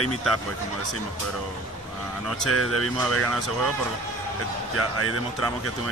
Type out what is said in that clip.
Y mitad, pues, como decimos, pero anoche debimos haber ganado ese juego, porque ya ahí demostramos que este es un